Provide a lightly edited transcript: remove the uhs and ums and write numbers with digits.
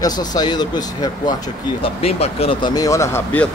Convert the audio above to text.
Essa saída com esse recorte aqui tá bem bacana também, olha a rabeta.